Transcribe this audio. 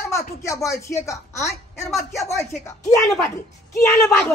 बात तू किया बजै छियै का? आँय, एहन बात किया बजै छियै का? किया ने बाजबै, किया ने बाजबै?